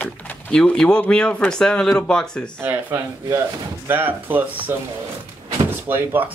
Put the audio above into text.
You woke me up for 7 little boxes. All right, fine. We got that plus some display boxes.